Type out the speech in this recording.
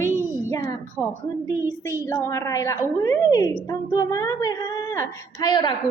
อยากขอคืนดีสิรออะไรล่ะอุ้ยตรงตัวมากเลยค่ะไพ่อรากู